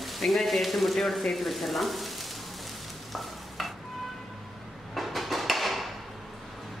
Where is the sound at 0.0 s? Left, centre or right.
Centre.